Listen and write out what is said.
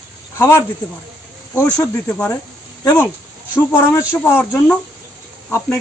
খাবার দিতে পারে, ঔষধ দিতে পারে এবং সুপরামর্শ পাওয়ার জন্য আপনি।